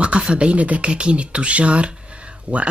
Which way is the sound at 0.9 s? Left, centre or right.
Right.